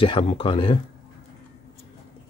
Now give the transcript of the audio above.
بمكانها.